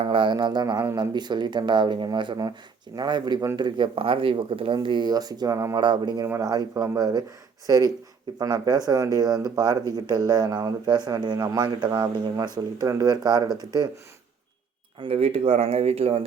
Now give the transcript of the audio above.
அதனால தான் நானும் நம்பி சொல்லிட்டேன்டா அப்படிங்கிற மாதிரி சொன்னோம். என்னடா இப்படி பண்ணிட்டுருக்க, பாரதி பக்கத்துலேருந்து யோசிக்க வேணாமாடா அப்படிங்கிற மாதிரி ஆதி புலம்புறாரு. சரி இப்போ நான் பேச வேண்டியது வந்து பாரதி கிட்ட இல்லை, நான் வந்து பேச வேண்டியது எங்கள் அம்மா கிட்ட தான் அப்படிங்கிற மாதிரி சொல்லிட்டு ரெண்டு பேர் கார் எடுத்துகிட்டு அங்கே வீட்டுக்கு வராங்க. வீட்டில் வந்து.